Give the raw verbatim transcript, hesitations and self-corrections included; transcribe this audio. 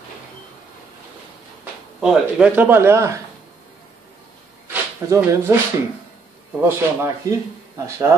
Olha, ele vai trabalhar mais ou menos assim. Eu vou acionar aqui na chave.